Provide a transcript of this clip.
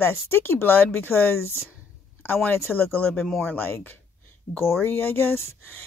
That sticky blood because I want it to look a little bit more like gory, I guess.